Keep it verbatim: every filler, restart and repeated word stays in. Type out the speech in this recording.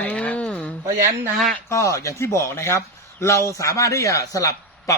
ฮะ เพราะฉะนั้นนะฮะก็อย่างที่บอกนะครับ เราสามารถที่จะสลับปรับ